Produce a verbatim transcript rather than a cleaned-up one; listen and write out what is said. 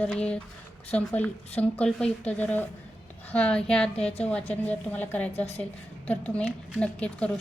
हे संपल संकल्पयुक्त जर हा ह्या अध्यायाचं वाचन जर तुम्हाला करायचं असेल तर तुम्ही नक्कीच करू.